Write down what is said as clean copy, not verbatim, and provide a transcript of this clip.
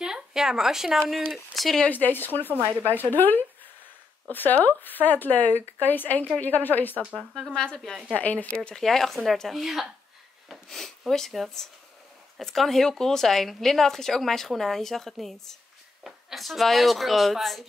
Ja, maar als je nou nu serieus deze schoenen van mij erbij zou doen. Of zo. Vet leuk. Kan je eens één keer... Je kan er zo instappen. Welke maat heb jij? Ja, 41. Jij 38. Ja. Hoe wist ik dat? Het kan heel cool zijn. Linda had gisteren ook mijn schoenen aan. Je zag het niet. Echt zo'n wel heel groot.